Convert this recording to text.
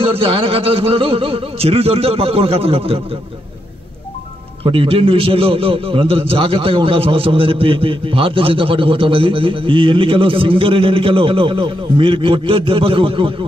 దొరికితే ఆయన ఖాతాలు వేసుకుంటాడు, చెరువు దొరికితే పక్కన ఖాతాలు వస్తాడు. కాబట్టి ఇటువంటి విషయంలో మనందరూ జాగ్రత్తగా ఉండాల్సిన అవసరం ఉందని చెప్పి భారతీయ జనతా పార్టీ కోరుతున్నది. ఈ ఎన్నికలో, సింగరేణి ఎన్నికల్లో మీరు కొట్టే దెబ్బకు.